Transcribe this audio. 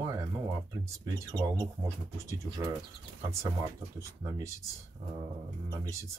Мая. Ну, а в принципе этих волнух можно пустить уже в конце марта, то есть на месяц.